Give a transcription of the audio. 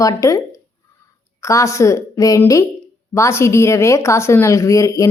காசு வேண்டி வாசி தீரவே காசு நல்குவீர்.